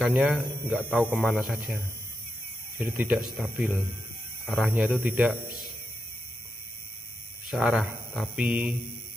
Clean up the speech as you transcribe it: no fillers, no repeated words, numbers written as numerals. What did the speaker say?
Ikannya nggak tahu kemana saja, jadi tidak stabil, arahnya itu tidak searah, tapi.